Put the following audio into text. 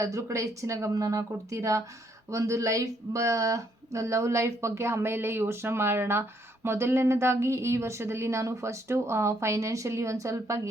ಅದ್ರ ಕಡೆ ಹೆಚ್ಚಿನ ಗಮನನ ಕೊಡ್ತೀರಾ. ಒಂದು ಲವ್ ಲೈಫ್ ಬಗ್ಗೆ ಆಮೇಲೆ ಯೋಚನೆ ಮಾಡೋಣ. ಮೊದಲನೇದಾಗಿ ಈ ವರ್ಷದಲ್ಲಿ ನಾನು ಫಸ್ಟು ಫೈನಾನ್ಷಿಯಲಿ ಒಂದು ಸ್ವಲ್ಪ.